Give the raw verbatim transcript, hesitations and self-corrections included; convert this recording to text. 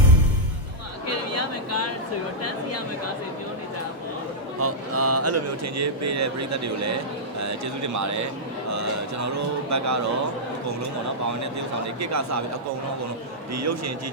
အကယ်ဒမီရမယ်ကားဆိုတော့တန်းစီရမယ်ကားဆိုပြောနေကြတာပေါ့။ ဟုတ်အာအဲ့လိုမျိုးထင်ကြေးပေးတဲ့ပရိသတ်တွေကိုလည်းအဲကျေးဇူးတင်ပါတယ်အဲကျွန်တော်တို့ဘက်ကတော့အကုန်လုံးပေါ့နော်ပါဝင်တဲ့သရုပ်ဆောင်တွေကစ်ကစပြီးအကုန်လုံးအကုန်လုံးဒီရုပ်ရှင်ကြည့်။